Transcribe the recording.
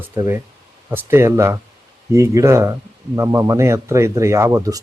ಅಷ್ಟೇ ಅಲ್ಲ, ಈ ಗಿಡ ನಮ್ಮ ಮನೆ ಹತ್ರ ಇದ್ದರೆ ಯಾವ.